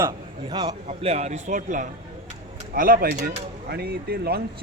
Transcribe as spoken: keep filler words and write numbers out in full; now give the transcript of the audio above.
ह्या आपल्या रिसॉर्टला आला पाहिजे आणि ते लॉन्च.